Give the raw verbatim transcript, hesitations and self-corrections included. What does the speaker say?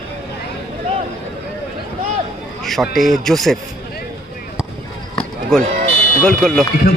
শটে জোসেফ, গোল, গোল করলো।